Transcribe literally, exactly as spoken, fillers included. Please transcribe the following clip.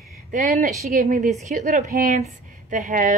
Then she gave me these cute little pants that have